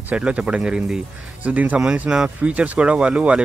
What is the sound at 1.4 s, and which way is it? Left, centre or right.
Speech, right.